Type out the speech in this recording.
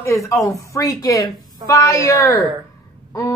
Is on freaking fire.